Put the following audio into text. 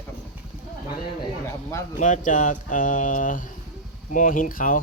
มาได้ทางไหน มาจากมอหินขาว